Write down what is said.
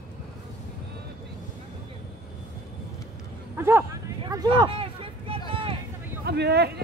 Anshu, Anshu.